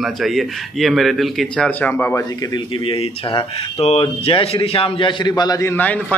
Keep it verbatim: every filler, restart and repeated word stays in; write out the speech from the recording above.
चाहिए। ये मेरे दिल की इच्छा है और श्याम बाबा जी के दिल की भी यही इच्छा है। तो जय श्री श्याम, जय श्री बालाजी। Nine five.